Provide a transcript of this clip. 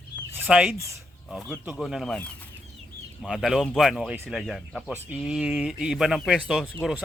Sides, oh, good to go na naman. Mga 2 buwan, okay sila dyan. Tapos iiba ng pwesto, siguro sa